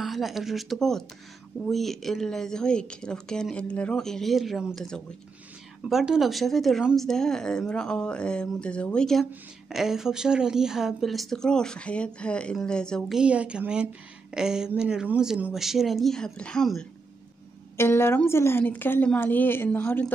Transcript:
على الارتباط والزواج لو كان الرائي غير متزوج. برضو لو شافت الرمز ده امرأة متزوجة فبشارة ليها بالاستقرار في حياتها الزوجية، كمان من الرموز المبشرة ليها بالحمل. الرمز اللي هنتكلم عليه النهاردة.